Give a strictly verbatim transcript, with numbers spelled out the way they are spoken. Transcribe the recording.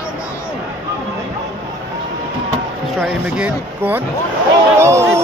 Straight in McGinn. Go on. Oh!